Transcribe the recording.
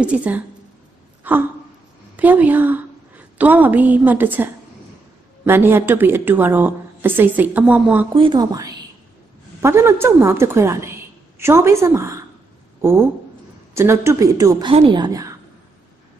ကြည့်စမ်း။ဟာဖျားဖျားသွားပါပြီမှန်တစ်ချက်။မှန်ထဲကတွတ်ပြီးအတူကတော့အစိတ်စိတ်အမွာမွာကွေးသွားပါတယ်။ဘာဖြစ်လို့ကျုပ်မှန်ပစ်ခွဲတာလဲ။ရောပေးစမ်းပါ။အိုးကျွန်တော်တွတ်ပြီးအတူကိုဖမ်းနေတာဗျာ။